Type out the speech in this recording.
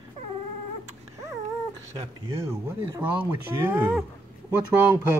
Except you. What is wrong with you? What's wrong, pup?